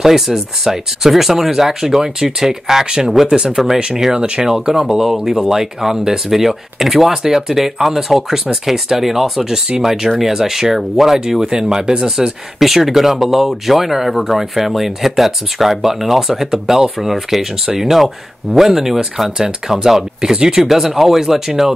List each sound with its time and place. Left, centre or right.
0.0 s speech: centre
5.0 s speech: centre
11.1 s speech: right
12.5 s speech: centre; by 20.6 s right
20.6 s speech: centre